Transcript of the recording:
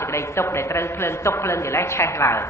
ក្តីទុក្ខដែលត្រូវភ្លើងទុក្ខភ្លើងកិលេសឆេះឡើង។